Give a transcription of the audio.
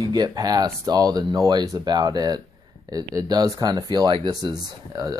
You get past all the noise about it, it does kind of feel like this is a